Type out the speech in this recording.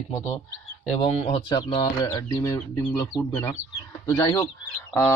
মতো, এবং হচ্ছে আপনার ডিমগুলো ফুটবে না। তো যাই হোক।